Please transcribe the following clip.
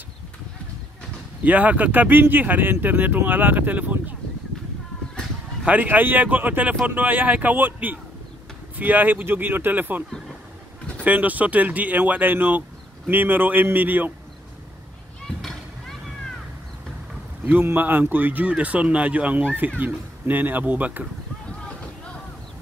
Yaha ka kabinji, hari internet on alaa ka telefonji. Hari a yi'ay goɗɗo téléphone ɗo, a yahay ka woɗɗi. Fii a heɓu jogiiɗo téléphone. Fewndo Sotel di en waɗayno numéro 1 million. Yumma an ko e juuɗe sonnaajo an on feƴƴini, Neene Abubakar.